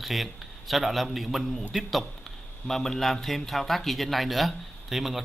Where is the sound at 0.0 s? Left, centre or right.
Centre.